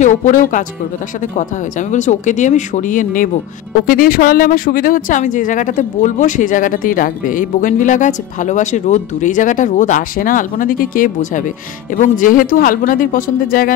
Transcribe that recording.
ওপরেও কাজ করবে, তার সাথে কথা হয়েছে। আমি বলেছি ওকে দিয়ে আমি সরিয়ে নেব। ওকে দিয়ে সরালে আমার সুবিধা হচ্ছে, আমি যে জায়গাটাতে বলবো সেই জায়গাটাতেই রাখবে। এই বোগেনভিলা গাছ ভালোবাসে রোদ দূর, এই জায়গাটা রোদ আসে না, আলপনাদিকে কে বোঝাবে? এবং যেহেতু আলপনাদির পছন্দের জায়গা,